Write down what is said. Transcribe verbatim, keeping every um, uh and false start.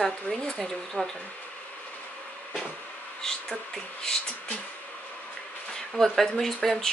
Я не знаю, где вот, вот он. Что ты, что ты? Вот, поэтому мы сейчас пойдем.